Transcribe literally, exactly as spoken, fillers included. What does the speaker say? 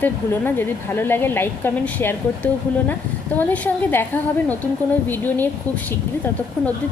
ভুলো না। যদি ভালো লাগে like, comment, share করতেও ভুলো না। তোমাদের সঙ্গে দেখা হবে নতুন কোনো ভিডিও নিয়ে খুব শিগগিরই। ততক্ষণ অবধি।